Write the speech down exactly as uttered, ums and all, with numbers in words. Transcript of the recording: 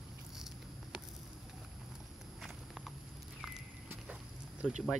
ធ្វើច្បាច់។